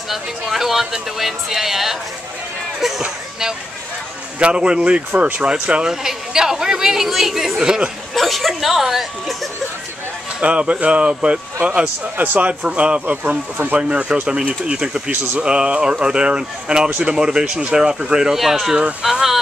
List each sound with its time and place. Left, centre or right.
0.1 s speech: centre
4.4 s speech: right
8.1 s speech: centre
10.4 s speech: right
13.1 s speech: right; by 15.0 s centre
15.0 s speech: right
15.4 s speech: centre